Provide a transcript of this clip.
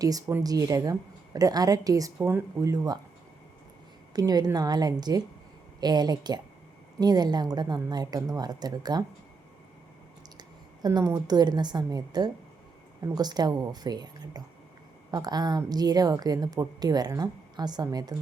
Teaspoon ജീരകം, ഒരു അര ടീസ്പൂൺ ഉലുവ, പിന്നെ ഒരു 4-5 ഏലക്ക. ഇനി ഇതെല്ലാം കൂടെ നന്നായിട്ടൊന്ന് വറുത്തെടുക്കാം. ഒന്ന് മൂത്ത് വരുന്ന സമയത്ത് നമുക്ക് സ്റ്റൗ ഓഫ് ചെയ്യാം കേട്ടോ. ജീരകമൊക്കെ ഒന്ന് പൊട്ടി വരണം. ആ സമയത്ത്.